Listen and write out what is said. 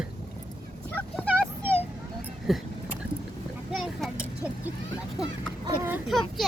Çok güzelsin. Arkadaşlar, kepçe kulak. Kepçe.